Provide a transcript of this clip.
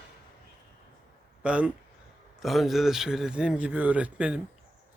Ben daha önce de söylediğim gibi öğretmenim.